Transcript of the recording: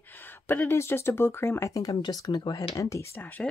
But it is just a blue cream. I think I'm just going to go ahead and destash it.